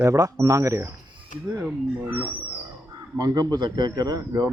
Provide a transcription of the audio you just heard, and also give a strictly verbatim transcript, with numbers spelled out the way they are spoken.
എവിടാ? ഒന്നാങ്കരയോ? ഇത് മങ്കമ്പ് തെക്കേക്കര.